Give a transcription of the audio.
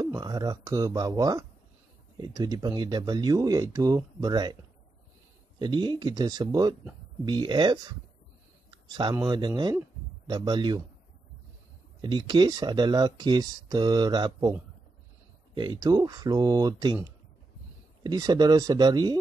Mengarah ke bawah, iaitu dipanggil W, iaitu berat. Jadi kita sebut BF sama dengan W. Jadi kes adalah kes terapung, iaitu floating. Jadi saudara-saudari,